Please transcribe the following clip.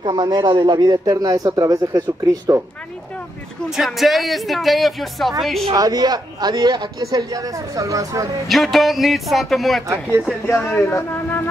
Manera de la vida eterna es a través de Jesucristo. Manito, discúlpame. Today is the day of your salvation. Aquí es el día de su salvación. You don't need Santa Muerte. Aquí es el día de la.